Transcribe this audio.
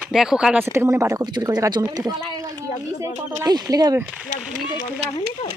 দেখো কার গাছের থেকে মনে হয় বাঁধাকপি চুরি করেছে, কার জমির থেকে। এই লেগে যাবে।